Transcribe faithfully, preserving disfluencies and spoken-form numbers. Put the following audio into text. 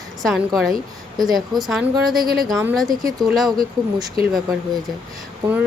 স্নান করাই। তো দেখো, স্নান করাতে গেলে গামলা থেকে তোলা ওকে খুব মুশকিল ব্যাপার হয়ে যায়। কোনো।